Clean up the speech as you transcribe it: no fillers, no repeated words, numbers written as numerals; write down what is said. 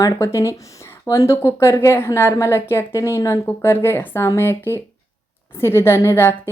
ಮಾಡ್ಕೋತೀನಿ. ಒಂದು ಕುಕ್ಕರ್ಗೆ ನಾರ್ಮಲ್ ಅಕ್ಕಿ ಹಾಕ್ತೀನಿ, ಇನ್ನೊಂದು ಕುಕ್ಕರ್ಗೆ ಸಾಮೆ ಅಕ್ಕಿ, ಸಿರಿಧಾನ್ಯದ ಹಾಕ್ತೀನಿ.